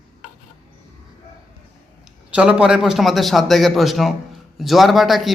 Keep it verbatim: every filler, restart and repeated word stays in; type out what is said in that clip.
চলো পরের প্রশ্ন, আমাদের সাত দাগের প্রশ্ন, জোয়ার ভাটা কি?